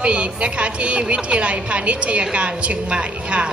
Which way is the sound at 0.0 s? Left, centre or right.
Right.